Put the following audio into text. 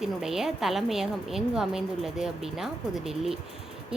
தலைமையகம் எங்கு அமைந்துள்ளது அப்படின்னா புதுடில்லி.